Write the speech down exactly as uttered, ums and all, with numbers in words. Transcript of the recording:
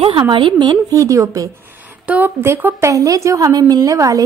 हैं हमारी main video पे। तो देखो, पहले जो हमें मिलने वाले।